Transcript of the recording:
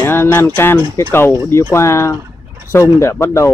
Lan can, cái cầu đi qua sông để bắt đầu.